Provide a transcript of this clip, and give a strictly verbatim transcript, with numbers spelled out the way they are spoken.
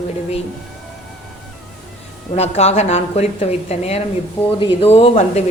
விடுவேன். உனக்காக நான் குறித்து வைத்த நேரம் இப்போது இதோ வந்து.